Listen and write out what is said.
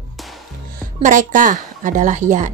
Mereka adalah